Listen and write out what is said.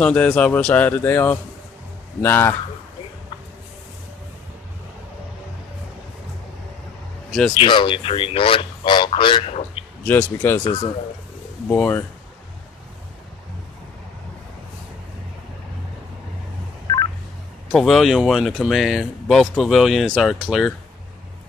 Some days I wish I had a day off. Nah. Charlie 3 North, all clear. Just because it's boring. Pavilion 1 to command. Both pavilions are clear.